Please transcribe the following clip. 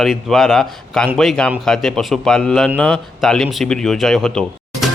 દ્વારા કાંગભાઈ ગામ ખાતે પશુપાલન તાલીમ શિબિર યોજાયો હતો.